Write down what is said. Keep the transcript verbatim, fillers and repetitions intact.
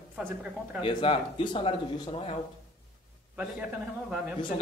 Fazer pré-contrato. Exato. E o salário do Gilson não é alto. Valeria a pena renovar mesmo. Gilson.